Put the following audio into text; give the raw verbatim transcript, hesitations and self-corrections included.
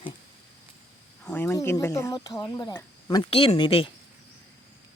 หอยมันกินไปแล้ว ตัวมดถอนบ่ได้ มันกินนี่ดิ